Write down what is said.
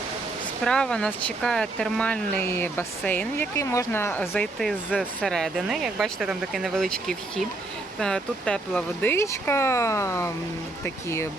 Справа нас чекає термальний басейн, в який можна зайти з середини. Як бачите, там такий невеличкий вхід. Тут тепла водичка, такі.